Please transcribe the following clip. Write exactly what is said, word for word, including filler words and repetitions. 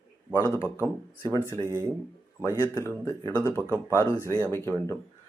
வலது பக்கம் சிவன் சிலையையும் மையத்திலிருந்து இடது பக்கம் பார்வதி சிலையை அமைக்க வேண்டும்.